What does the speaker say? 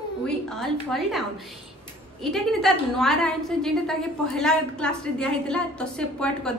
We all fall down. ଇଟା କିନି ତାର ନୂଆ ରାଇମ୍ସ, ଯେନ୍ଟା ତାକେ ପହଲା କ୍ଲାସରେ ଦିଆ ହେଇଥିଲା, ତ ସେ ପଏଣ୍ଟ।